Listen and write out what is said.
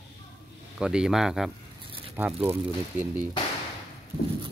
ก็ดีมากครับ ภาพรวมอยู่ในเกณฑ์ดี